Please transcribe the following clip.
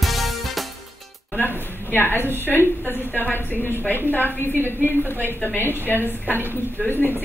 Oder? Ja, also schön, dass ich da heute zu Ihnen sprechen darf. Wie viele Pillen verträgt der Mensch? Ja, das kann ich nicht lösen in